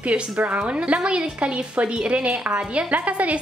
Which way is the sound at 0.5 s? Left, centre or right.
Right.